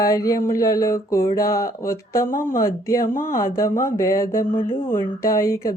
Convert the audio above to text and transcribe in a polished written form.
కార్యములలో కూడా ఉత్తమ, మధ్యమ, అధమ భేదములు ఉంటాయి కదా.